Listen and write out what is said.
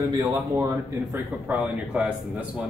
Going to be a lot more infrequent probably in your class than this one.